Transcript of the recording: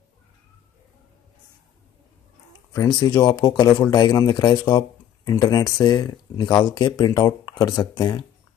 Friends, ये जो आपको कलरफुल डायग्राम दिख रहा है इसको आप इंटरनेट से निकाल के प्रिंट आउट कर सकते हैं।